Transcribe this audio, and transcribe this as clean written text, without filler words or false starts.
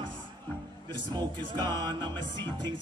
The smoke is gone, I'ma see things.